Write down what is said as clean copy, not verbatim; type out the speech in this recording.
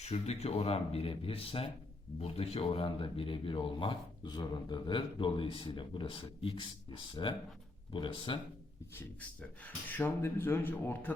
Şuradaki oran 1'e 1 ise buradaki oran da 1'e 1 olmak zorundadır. Dolayısıyla burası x ise burası 2x'tir. Şu anda biz önce orta